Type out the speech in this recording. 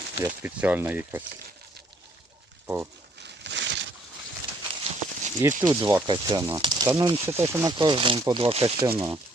Я спеціально їх ось. І тут два качана. Та ну, считай, що на кожному по два качана.